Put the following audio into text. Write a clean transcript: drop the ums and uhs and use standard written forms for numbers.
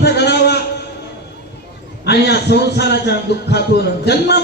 घडावा आणि या संसाराच्या दुःखातून जन्म.